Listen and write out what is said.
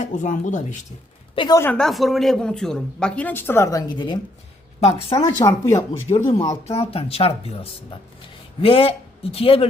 O zaman bu da 5'tir. Peki hocam, ben formülü hep unutuyorum. Bak, yine çıtalardan gidelim. Bak, sana çarpı yapmış, gördün mü? Alttan alttan çarp diyor aslında. Ve 2'ye böl.